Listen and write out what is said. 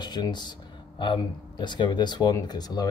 Questions. Let's go with this one because it's a low.